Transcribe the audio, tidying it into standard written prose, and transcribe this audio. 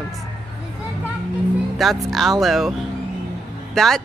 That's aloe. That